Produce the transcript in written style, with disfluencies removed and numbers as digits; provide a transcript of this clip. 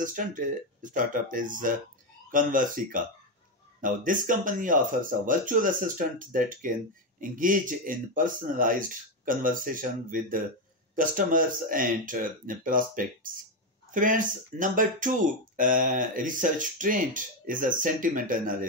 Assistant startup is Conversica. Now, this company offers a virtual assistant that can engage in personalized conversation with the customers and prospects. Friends, number two research trend is a sentiment analysis.